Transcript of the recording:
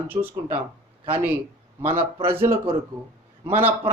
చూసుకుంటాం. కానీ మన ప్రజల కొరకు, మన